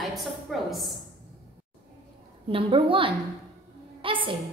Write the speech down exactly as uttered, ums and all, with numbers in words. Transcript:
Types of prose. Number one, essay.